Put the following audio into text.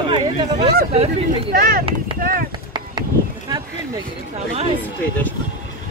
یه دقیقه وایسا، داره فیلم می‌گیره. می‌خواد فیلم بگیره. تمام. پیداش.